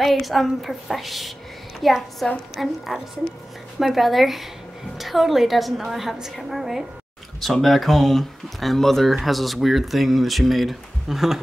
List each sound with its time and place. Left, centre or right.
0.0 s speech: centre